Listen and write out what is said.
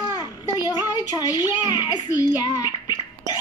都要開除啊！是啊。